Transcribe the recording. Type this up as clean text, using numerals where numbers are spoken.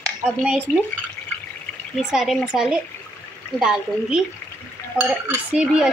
अब मैं इसमें ये सारे मसाले डाल दूँगी और इसे भी।